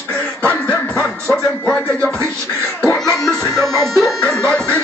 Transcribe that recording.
And them man, so them boy they your fish. Portland me see them and book them like this.